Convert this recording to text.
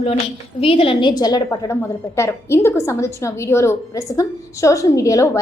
లోని వీధులన్నీ జల్లెడ పట్టడం మొదలుపెట్టారు. ఇందుకు సంబంధించిన వీడియోలు ప్రస్తుతం సోషల్ మీడియాలో.